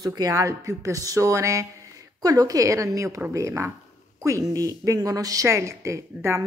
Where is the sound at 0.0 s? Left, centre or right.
Right.